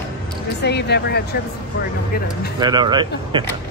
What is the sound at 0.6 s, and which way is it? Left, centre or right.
Speech, left.